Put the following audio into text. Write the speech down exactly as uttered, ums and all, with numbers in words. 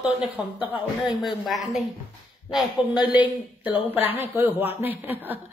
តូចនៅក្រុមតុកអូនអើយមើលមិនបានទេណែពងនៅលេងដលងប្រាំងហើយអង្គុយរាប់នេះ។